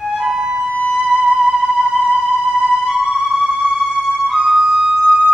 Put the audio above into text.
(no speech)